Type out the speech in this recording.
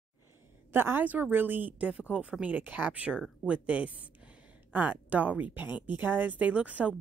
The eyes were really difficult for me to capture with this doll repaint because they look so